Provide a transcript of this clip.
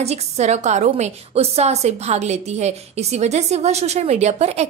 सामाजिक सरोकारों में उत्साह से भाग लेती है। इसी वजह से वह सोशल मीडिया पर।